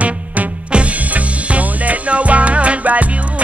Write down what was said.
Don't let no one bribe you.